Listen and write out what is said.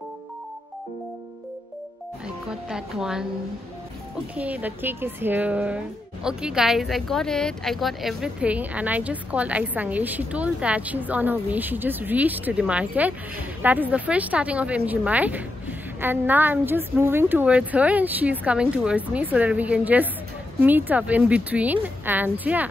I got that one. Okay, the cake is here. Okay guys, I got it. I got everything, and I just called Isangay. She told that she's on her way. She just reached to the market. That is the first starting of MG Marg. And now I'm just moving towards her and she's coming towards me so that we can just meet up in between. And yeah.